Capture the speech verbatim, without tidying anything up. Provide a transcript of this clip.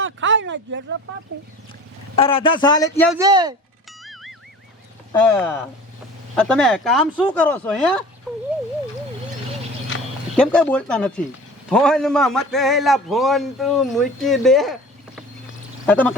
ખાઈ નાખીએ એટલે પાકું. આ રાધા, સા લેતી આવજે. આ આ તમે કામ શું કરો છો હે? કેમ કઈ બોલતા નથી? ફોનમાં મતેલા ફોન તું મૂકી દે. આ તમે.